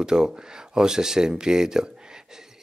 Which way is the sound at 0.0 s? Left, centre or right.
Centre.